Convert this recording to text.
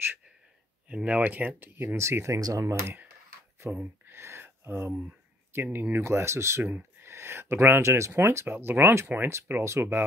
And now I can't even see things on my phone. Getting new glasses soon. Lagrange and his points, about Lagrange points, but also about